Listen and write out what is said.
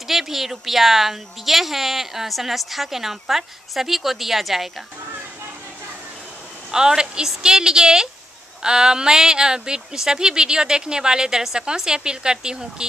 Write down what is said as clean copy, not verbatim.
जितने भी रुपया दिए हैं संस्था के नाम पर सभी को दिया जाएगा। और इसके लिए मैं सभी वीडियो देखने वाले दर्शकों से अपील करती हूँ कि।